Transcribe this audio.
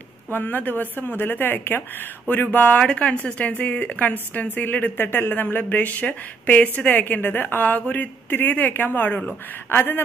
വന്ന ദിവസം മുതൽ തേക്കാം. ഒരുപാട് കൺസിസ്റ്റൻസിയിൽ എടുത്തിട്ടല്ല നമ്മൾ ബ്രഷ് പേസ്റ്റ് തേക്കേണ്ടത്. ആകെ ഒരു ഇത്തിരി തേക്കാൻ പാടുള്ളൂ. അത്.